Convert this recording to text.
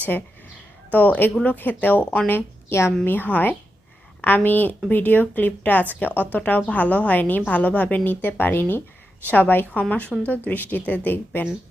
তো এগুলো খেতেও অনেক ইয়াম্মি হয়। আমি ভিডিও ক্লিপটা আজকে অতটাও ভালো হয়নি, ভালোভাবে নিতে পারিনি, সবাই ক্ষমা সুন্দর দৃষ্টিতে দেখবেন।